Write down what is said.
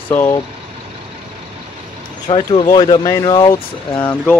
So try to avoid the main roads and go